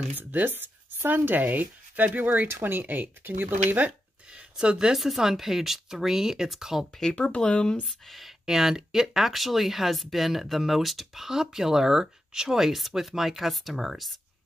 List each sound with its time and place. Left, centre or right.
0.2 s speech: right
4.3 s speech: centre
4.9 s speech: centre
7.2 s speech: centre
7.8 s speech: centre